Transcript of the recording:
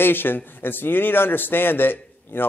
And so you need to understand that,